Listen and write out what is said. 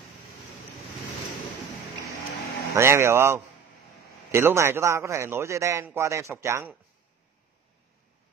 Anh em hiểu không? Thì lúc này chúng ta có thể nối dây đen qua đen sọc trắng.